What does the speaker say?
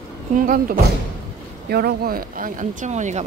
공간도 막 여러 개 안주머니가.